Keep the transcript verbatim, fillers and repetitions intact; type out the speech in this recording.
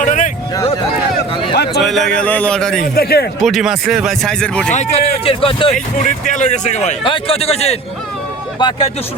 চলে গেল লটারি। পুঁটি মাছ রে ভাই, সাইজের পুঁটি। কত? এই পুরির তেল হয়ে গেছে ভাই। কত কইছেন? পাকা দুশো।